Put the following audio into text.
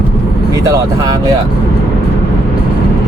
มีตลอดทางเลยอ่ะ